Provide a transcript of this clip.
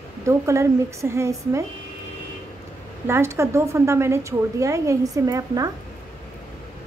दो colour mix हैं इसमें। लास्ट का दो फंदा मैंने छोड़ दिया है, यहीं से मैं अपना।